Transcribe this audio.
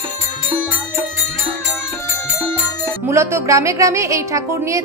মূলত গ্রামে গ্রামে এই ঠাকুর নিয়ে।